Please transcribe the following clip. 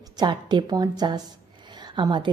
4:50। আমাদের।